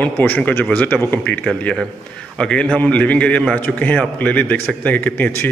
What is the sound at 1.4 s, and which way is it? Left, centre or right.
A man's voice, centre.